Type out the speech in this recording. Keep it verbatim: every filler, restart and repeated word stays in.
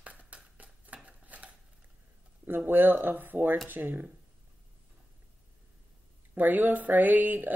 The Wheel of Fortune. Were you afraid